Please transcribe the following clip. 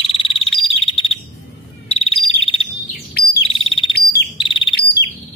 (no speech)